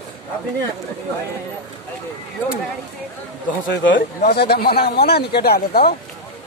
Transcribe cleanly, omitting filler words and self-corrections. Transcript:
दसैँ त है, दसैँ त मना मना नि केटाहरूले त हो।